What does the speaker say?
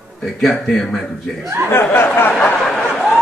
That goddamn Michael Jackson.